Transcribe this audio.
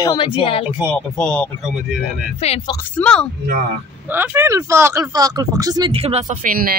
الحومه ديالك؟ الفوق الفوق الحومه ديالي أنا. فين؟ فوق في السما؟ نعم. فين الفوق الفوق الفوق؟ شو سميت ديك البلاصة فين؟